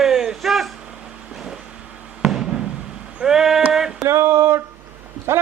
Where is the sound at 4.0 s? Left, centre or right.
Right.